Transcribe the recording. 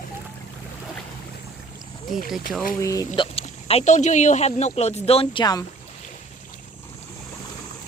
Tito Joey. I told you you have no clothes. Don't jump.